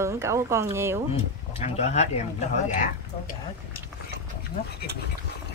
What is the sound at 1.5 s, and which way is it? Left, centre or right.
Speech, centre.